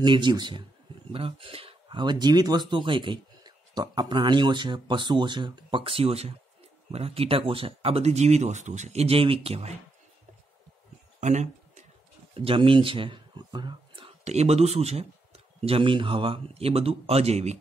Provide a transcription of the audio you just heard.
નિર્જીવ છે, બરાબર. હવે જીવિત વસ્તુઓ કઈ કઈ? તો આ પ્રાણીઓ છે, પશુઓ છે, પક્ષીઓ છે, બરાબર, કીટકો છે, આ બધી જીવિત વસ્તુઓ છે, એ જૈવિક કહેવાય. અને જમીન છે, બરાબર, તો એ બધું શું છે? જમીન, હવા, એ બધું અજૈવિક.